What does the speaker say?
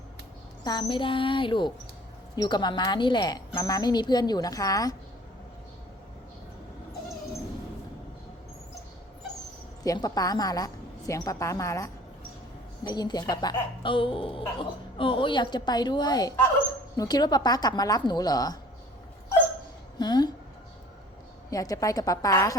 ตามไม่ได้ลูก อยู่กับมาม่านี่แหละมาม่าไม่มีเพื่อนอยู่นะคะ เสียงป๊าป๊ามาละ เสียงป๊าป๊ามาละ ได้ยินเสียงป๊าป๊าโอ้โอ้อยากจะไปด้วย หนูคิดว่าป๊าป๊ากลับมารับหนูเหรอฮะอยากจะไปกับป๊าป๊าค่ะ